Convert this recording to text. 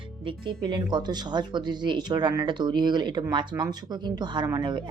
দেখতেই পেলেন কত সহজ পদ্ধতিতে এঁচোড় রান্নাটা তৈরি হয়ে গেল। এটা মাছ মাংসকেও কিন্তু হার মানাবে।